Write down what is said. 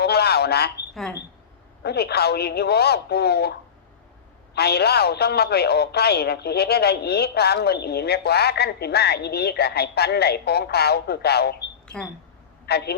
ของลาวนะ ค่ะ มันสิเข้าอีกอยู่บ่ปู่ ให้ลาวสั่งมาไปออกไทยน่ะ สิเฮ็ดได้อีก ถามเพิ่นอีกแม่กว่า คันสิมาอีหลีก็ให้ฝันได้ของขาวคือเก่า ค่ะ คันสิ